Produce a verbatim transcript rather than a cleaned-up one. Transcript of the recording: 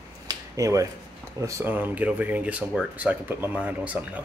Anyway, let's um, get over here and get some work so I can put my mind on something else.